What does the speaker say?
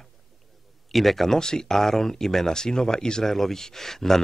I neka nosi Aron imena sinova Izraelovih na